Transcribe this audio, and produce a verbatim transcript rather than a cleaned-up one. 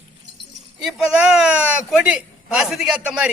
இப்பதான் கொடி வசதிக்கு ஏத்த மாதிரி.